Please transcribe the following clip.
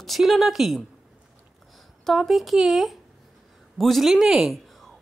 ছিল নাকি? তবে কে? বুঝলি নে?